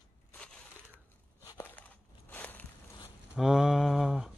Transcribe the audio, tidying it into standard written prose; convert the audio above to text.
아.